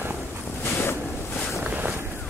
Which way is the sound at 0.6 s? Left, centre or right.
Left.